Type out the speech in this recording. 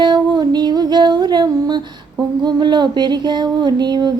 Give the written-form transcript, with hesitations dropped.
నీవు గౌరమ్మ, కుంకుమలో పెరిగావు నీవు.